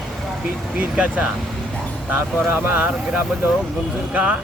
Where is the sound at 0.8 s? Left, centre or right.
Right.